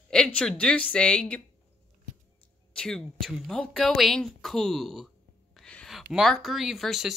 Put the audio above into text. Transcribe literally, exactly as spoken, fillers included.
Introducing to Tomoko and Cool. Mercury versus.